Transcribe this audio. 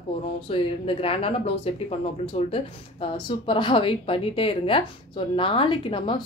போகிறோம். ஸோ இந்த கிராண்டான ப்ளவுஸ் எப்படி பண்ணோம் அப்படின்னு சொல்லிட்டு சூப்பராக வெயிட் பண்ணிகிட்டே இருங்க. ஸோ நாளைக்கு நம்ம